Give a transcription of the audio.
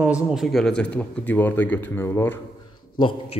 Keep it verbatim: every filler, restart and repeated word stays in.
Lazım olsa gələcəkdə lap bu divarı da götürmək olar. Lap.